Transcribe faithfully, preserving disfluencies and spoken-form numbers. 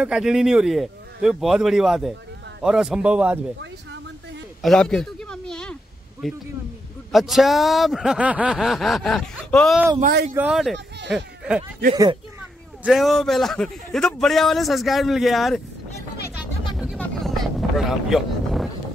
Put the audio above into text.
काटनी नहीं हो रही है, तो ये बहुत बड़ी बात है और असंभव बात है। अच्छा आपके की मम्मी है, गुड्डू की मम्मी। अच्छा, ओ my God, जय हो पहला, ये तो बढ़िया वाले संस्कार मिल गए यार। प्रणाम यो।